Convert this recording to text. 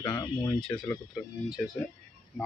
3 இன்ச்சஸில் கொடுத்துருக்காங்க. இன்ச்சஸ்ஸு.